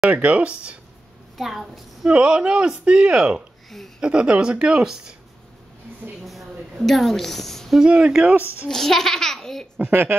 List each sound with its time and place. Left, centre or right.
0.1 s speech: right
1.4 s a woman's voice: centre
2.0 s speech: right
6.2 s a woman's voice: centre
7.8 s speech: centre
8.6 s a child's voice: centre
9.8 s speech: right